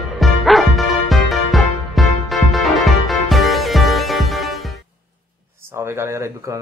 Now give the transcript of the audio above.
Salve galera aí do canal.